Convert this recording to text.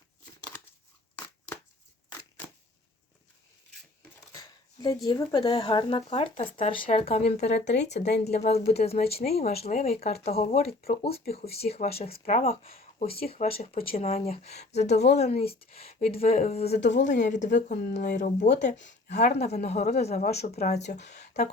Для Діви випадає гарна карта, старший аркан імператриця. День для вас буде значний і важливий. Карта говорить про успіх у всіх ваших справах, у всіх ваших починаннях, задоволення від виконаної роботи, гарна винагорода за вашу працю.